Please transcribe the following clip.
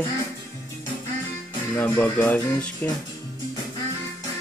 На багажничке.